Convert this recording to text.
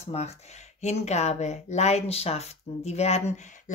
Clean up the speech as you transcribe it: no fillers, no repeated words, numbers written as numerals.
Macht. Hingabe, Leidenschaften, die werden